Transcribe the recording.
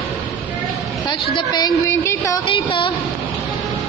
Touch the penguin. Kito, Kito.